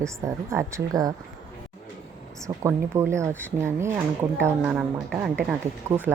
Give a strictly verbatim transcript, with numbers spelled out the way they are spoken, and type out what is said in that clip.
ఇస్తారు యాక్చువల్గా. సో కొన్ని పూలే వచ్చినాయి అని అనుకుంటా ఉన్నాను అనమాట. అంటే నాకు ఎక్కువ.